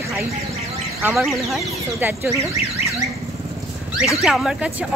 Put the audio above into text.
High আমার মনে হয়, তো যার জন্য যেটা কি আমার কাছে।